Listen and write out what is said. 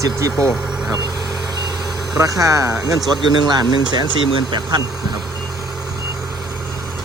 10G Pro นะครับ ราคาเงินสดอยู่1,148,000นะครับ